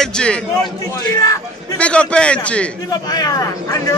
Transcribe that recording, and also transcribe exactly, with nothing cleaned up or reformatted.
N G. Big up N G. Big up Ira and the